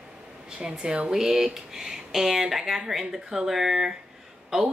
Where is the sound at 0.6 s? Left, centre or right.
Centre.